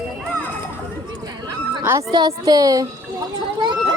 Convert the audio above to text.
আস্তে আস্তে।